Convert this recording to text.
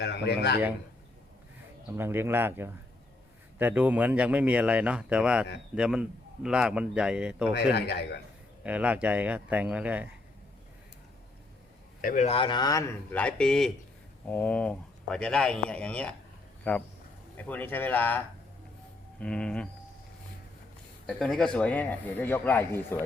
กำลังเลี้ยงราก กำลังเลี้ยงรากอยู่ แต่ดูเหมือนยังไม่มีอะไรเนาะแต่ว่าเดี๋ยวมันรากมันใหญ่โตขึ้น ให้รากใหญ่ก่อน เออรากใหญ่ก็แต่งมาเรื่อย ใช้เวลานานหลายปี โอ้ กว่าจะได้อย่างเงี้ยอย่างเงี้ย ครับ ไอ้พวกนี้ใช้เวลา อืม แต่ตัวนี้ก็สวยเนี่ยเดี๋ยวจะยกรากทีสวย